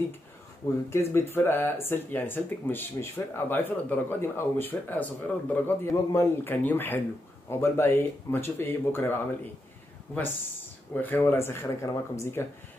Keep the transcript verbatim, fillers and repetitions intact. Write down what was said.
وكسبت فرقه سلت، يعني سلتك مش مش فرقه ضعيفة للدرجة دي أو مش فرقه صغيرة للدرجة دي. مجمل كان يوم حلو، عقبال بقى إيه ما نشوف إيه بكره يبقى عامل إيه وبس. وخير ولا خيرا، كان معاكم زيكا.